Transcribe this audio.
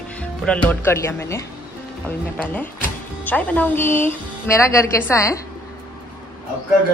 पूरा लोड कर लिया मैंने। अभी मैं पहले चाय बनाऊंगी। मेरा घर कैसा है? आपका घर।